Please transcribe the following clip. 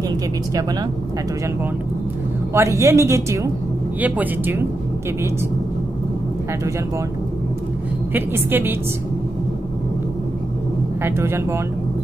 इनके बीच क्या बना, हाइड्रोजन बॉन्ड। और ये निगेटिव ये पॉजिटिव के बीच हाइड्रोजन बॉन्ड, फिर इसके बीच हाइड्रोजन बॉन्ड।